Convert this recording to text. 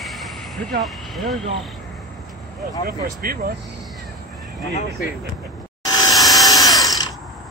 Good job. There we go. That was good for a speed run. Jeez.